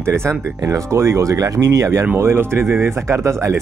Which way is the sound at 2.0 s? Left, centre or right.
Right.